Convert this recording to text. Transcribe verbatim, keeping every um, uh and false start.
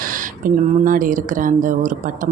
பின்ன முன்னாடி இருக்கிற அந்த ஒரு பட்டம்.